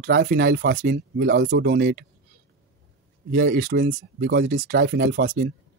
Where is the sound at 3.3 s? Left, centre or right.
Right.